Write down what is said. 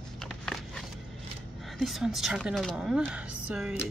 This one's chugging along. So